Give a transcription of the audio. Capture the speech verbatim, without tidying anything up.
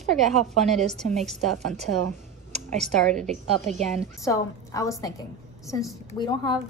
Forget how fun it is to make stuff until I started it up again. So I was thinking, since we don't have